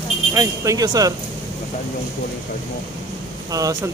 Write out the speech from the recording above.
Ay, thank you, sir. Nasaan yung calling card mo? Saan?